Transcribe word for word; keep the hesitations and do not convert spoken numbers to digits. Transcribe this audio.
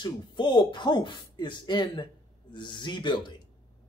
Two, full proof is in the building.